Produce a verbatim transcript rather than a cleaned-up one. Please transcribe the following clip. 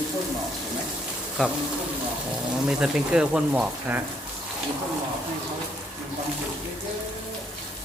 พ่นหมอกเห็นไหม ครับ มีพ่นหมอก อ๋อมีสปริงเกอร์พ่นหมอกฮะ มีพ่นหมอกให้เขามีความสุขเยอะๆ